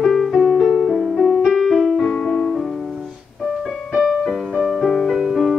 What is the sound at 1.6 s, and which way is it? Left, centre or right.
Keyboard, centre.